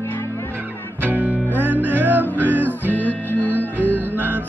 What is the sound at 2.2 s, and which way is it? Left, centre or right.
Music, left.